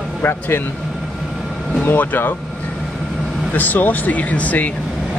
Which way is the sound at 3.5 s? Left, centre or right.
Left.